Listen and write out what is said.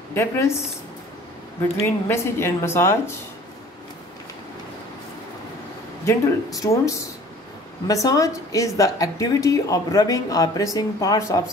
Difference between massage and massage. Gentle students, massage is the activity of rubbing or pressing parts of